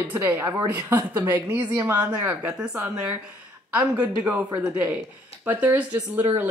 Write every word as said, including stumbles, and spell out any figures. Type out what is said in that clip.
Today, I've already got the magnesium on there. I've got this on there. I'm good to go for the day. But there is just literally